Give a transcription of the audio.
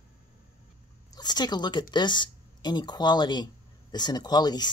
Let's take a look at this inequality